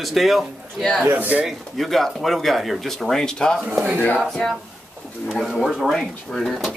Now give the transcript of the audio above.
This deal? Yeah. Okay, you got, what do we got here? Just a range top? Yeah. Yeah. Where's the range? Right here.